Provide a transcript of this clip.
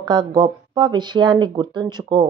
ఒక గొప్ప విషయాన్ని గుర్తుంచుకో.